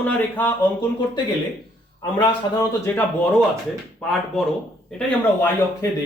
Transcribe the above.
রেখা অঙ্কন করতে গেলে আমরা সাধারণত যেটা বড় আছে, পার্ট বড়, এটাই আমরা ওয়াই অক্ষে দেই।